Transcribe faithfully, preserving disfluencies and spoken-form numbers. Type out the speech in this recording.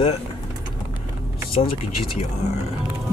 That sounds like a G T R.